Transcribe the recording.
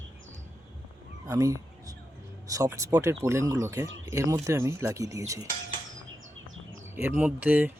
আমি সফট স্পটের পোলেনগুলোকে এর মধ্যে আমি লাগিয়ে দিয়েছি। এর মধ্যে।